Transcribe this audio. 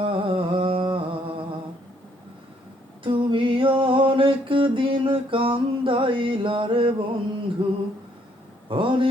তুমি অনেক দিন কান্দাইলা রে বন্ধু। অনেক।